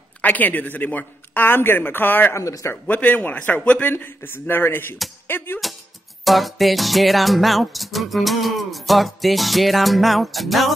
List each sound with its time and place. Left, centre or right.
0.2 s a man's voice: left
2.3 s a man's voice: left
2.7 s a man's voice: left
6.2 s music: centre